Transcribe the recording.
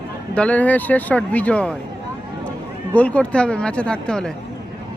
দলের হয়ে শেষ শট বিজয়, গোল করতে হবে ম্যাচে থাকতে হলে।